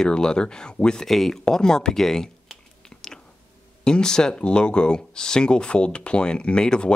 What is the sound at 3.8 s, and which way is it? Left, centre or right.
Speech, centre.